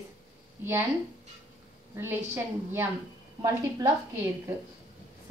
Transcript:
N relation M multiple of K இருக்கு.